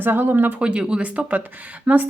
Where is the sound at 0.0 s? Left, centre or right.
Right.